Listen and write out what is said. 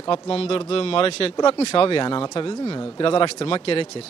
Adlandırdığı Mareşal bırakmış abi yani, anlatabildim mi? Biraz araştırmak gerekir.